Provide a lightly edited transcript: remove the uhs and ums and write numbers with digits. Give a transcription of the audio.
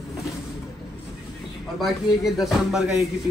और बाकी एक ये 10 नंबर का एक ही।